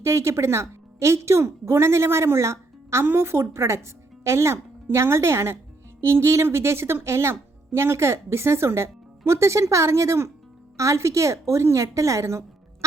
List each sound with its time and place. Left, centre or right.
0.0 s a woman's voice: right